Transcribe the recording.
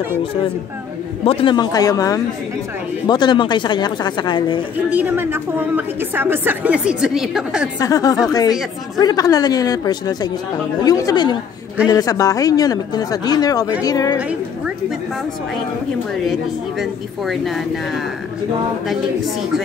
Person. Boto naman kayo, ma'am. I'm sorry. Boto naman kayo sa kanya kung sakasakali. Hindi naman ako ang makikisama sa kanya, si Janina Manzo. Okay. Pero napakilala niyo na personal sa inyo si Paolo. Yung sabihin, yung dinala sa bahay niyo, na-meet niyo na sa dinner, over dinner. I've worked with Pao, so I know him already even before na link si.